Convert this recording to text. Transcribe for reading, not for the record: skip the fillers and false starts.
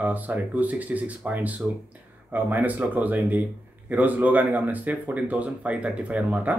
266 points మైనస్లో close అయింది. ఈరోజు లోగాని గమనిస్తే 14,535 అనమాట.